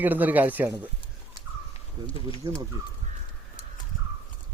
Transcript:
കിടന്നൊരു കാഴ്ചയാണിത്. എന്ത് കുരിക്കും നോക്കി.